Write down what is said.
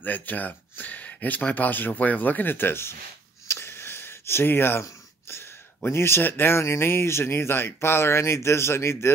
That it's my positive way of looking at this. See, when you sit down on your knees and you like, Father, I need this,